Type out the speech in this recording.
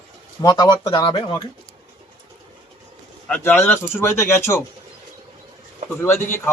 মতামতটা জানাবে আমাকে। আর যারা যারা শ্বশুরবাড়িতে গেছো, শ্বশুরবাড়িতে গিয়ে খাওয়া।